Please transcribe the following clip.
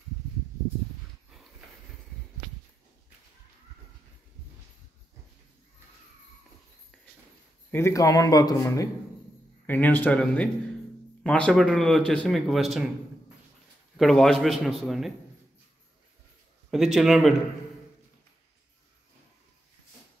ఇది common bathroom అండి, Indian style ఉంది. మాస్టర్ బెడ్రూమ్లో వచ్చేసి మీకు వెస్ట్రన్, ఇక్కడ వాష్ బేసిన్ వస్తుందండి. ఇది చిల్డ్రన్ బెడ్రూమ్.